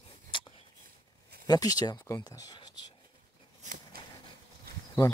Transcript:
Napiszcie nam w komentarzach, czy wam